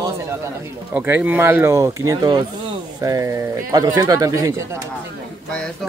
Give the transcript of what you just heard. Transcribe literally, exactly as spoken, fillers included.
Ok, más los quinientos, eh, cuatrocientos setenta y cinco.